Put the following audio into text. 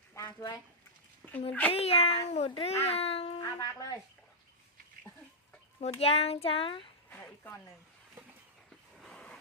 ล้างถ้วย หมดหรือยัง หมดหรือยัง อาปากเลย หมดยังจ้า เหลืออีกก้อนหนึ่ง